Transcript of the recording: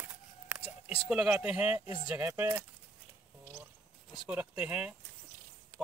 चलो इसको लगाते हैं इस जगह पे और इसको रखते हैं।